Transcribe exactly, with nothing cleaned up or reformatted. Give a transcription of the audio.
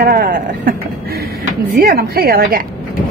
راه مزيانه مخيرة كاع.